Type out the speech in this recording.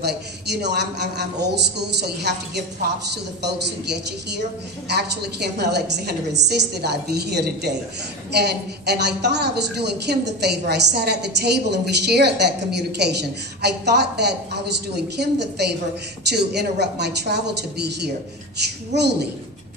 But, you know, I'm old school, so you have to give props to the folks who get you here. Actually, Kim Alexander insisted I be here today. And I thought I was doing Kim the favor. I sat at the table and we shared that communication. I thought that I was doing Kim the favor to interrupt my travel to be here. Truly,